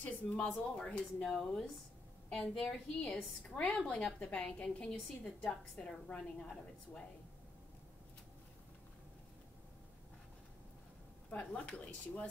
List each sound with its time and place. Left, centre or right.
0.0 s speech: left
0.7 s speech: centre
2.2 s a woman's voice: centre
11.2 s speech: centre